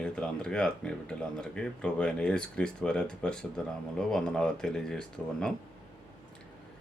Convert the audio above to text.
స్నేహితులందరికీ, ఆత్మీయ బిడ్డలందరికీ ప్రభు అయిన యేసుక్రీస్తు వారి అతి పరిశుద్ధ నామములో వందనాలు తెలియజేస్తూ ఉన్నాం.